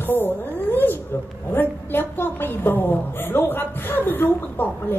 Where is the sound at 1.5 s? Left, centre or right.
Left.